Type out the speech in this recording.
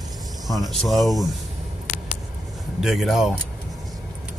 Hunt it slow and dig it all.